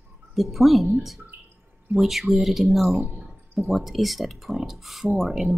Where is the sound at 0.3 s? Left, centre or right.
Centre.